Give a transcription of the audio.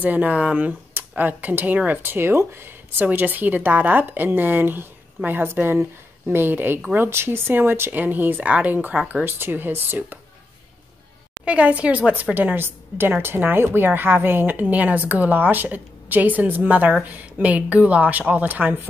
In a container of 2. So we just heated that up, and then my husband made a grilled cheese sandwich, and he's adding crackers to his soup. Hey guys, here's what's for dinner tonight. We are having Nana's goulash. Jason's mother made goulash all the time.